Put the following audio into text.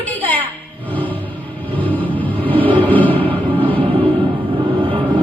તૂટી ગયા.